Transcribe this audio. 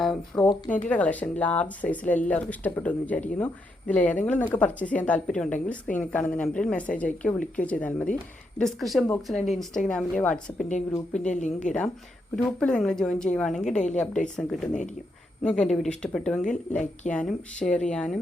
Frock നൈറ്റിയുടെ collection large സൈസിൽ എല്ലാവർക്കും ഇഷ്ടപ്പെട്ടു എന്ന് വിചാരിക്കുന്നു. ഇതിലേതെങ്കിലും നിങ്ങൾക്ക് പർച്ചേസ് ചെയ്യാൻ താല്പര്യമുണ്ടെങ്കിൽ സ്ക്രീനിൽ കാണുന്ന നമ്പറിൽ മെസ്സേജ് അയക്കുകയോ വിളിക്കുകയോ ചെയ്താൽ മതി. ഡിസ്ക്രിപ്ഷൻ ബോക്സിൽ എന്റെ ഇൻസ്റ്റാഗ്രാമിന്റെ, വാട്സപ്പിന്റെയും ഗ്രൂപ്പിന്റെയും ലിങ്ക് ഇടാം. ഗ്രൂപ്പിൽ നിങ്ങൾ ജോയിൻ ചെയ്യുവാണെങ്കിൽ ഡെയിലി അപ്ഡേറ്റ്സും കിട്ടുന്നതായിരിക്കും. നിങ്ങൾക്ക് എന്റെ വീഡിയോ ഇഷ്ടപ്പെട്ടുവെങ്കിൽ ലൈക്ക് ചെയ്യാനും ഷെയർ ചെയ്യാനും.